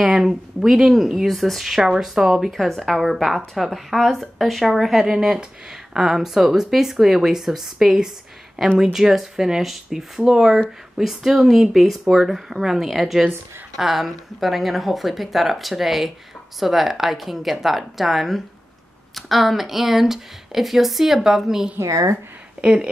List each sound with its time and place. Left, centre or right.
0.0 s speech: centre
21.7 s speech: right
22.6 s speech: centre